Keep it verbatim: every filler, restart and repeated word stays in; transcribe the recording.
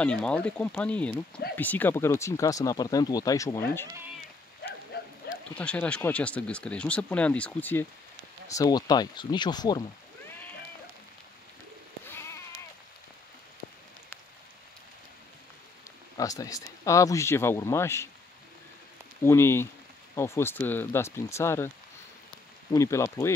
Animal de companie, nu? Pisica pe care o ții în casă, în apartamentul, o tai și o mănânci? Tot așa era și cu această gâscă. Deci nu se punea în discuție să o tai, sub nicio formă. Asta este. A avut și ceva urmași. Unii au fost dați prin țară, unii pe la Ploiești.